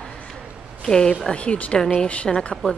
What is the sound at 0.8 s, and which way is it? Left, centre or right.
A woman's voice, centre.